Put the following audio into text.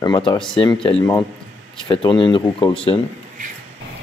Un moteur SIM qui fait tourner une roue Colson.